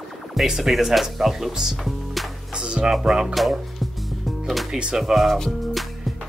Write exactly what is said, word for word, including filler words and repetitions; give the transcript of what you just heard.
Basically, this has belt loops. This is in our brown color. Little piece of um,